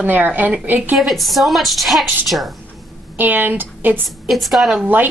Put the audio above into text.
In there, and it give it so much texture, and it's got a light.